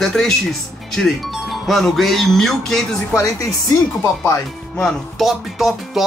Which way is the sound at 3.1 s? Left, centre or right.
Left.